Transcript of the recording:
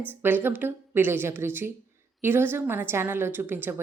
Welcome to village Abhiruchi. ఈరోజు మన ఛానల్లో చూపించబోయే